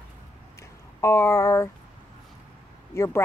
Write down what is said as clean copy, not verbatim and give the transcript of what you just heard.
are your